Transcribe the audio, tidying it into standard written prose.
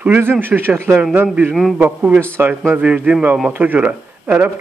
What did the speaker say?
Turizm şirkətlərindən birinin Baku West saytına verdiyi məlumata görə, Ərəb.